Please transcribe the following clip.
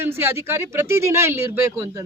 ಅಧಿಕಾರಿ ಪ್ರತಿದಿನ ಇಲ್ಲಿ ಇರಬೇಕು ಅಂತ.